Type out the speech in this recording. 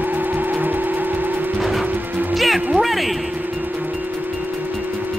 Get ready!